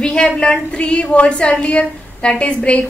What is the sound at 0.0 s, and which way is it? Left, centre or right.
A woman's voice, centre.